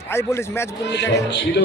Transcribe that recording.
High voltage match বললে যাকে।